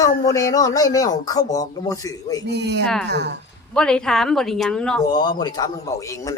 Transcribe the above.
บ่แน่นอนเลย แนวเขาบอกก็บ่ซื้อเว้ย แม่นค่ะ บ่ได้ถามบ่ได้หยังเนาะ บ่ได้ถาม มันเว้าเองมัน